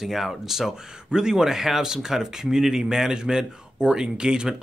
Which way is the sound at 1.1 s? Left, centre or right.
Right.